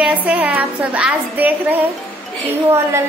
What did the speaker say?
कैसे हैं आप सब? आज देख रहे हैं पीहू और।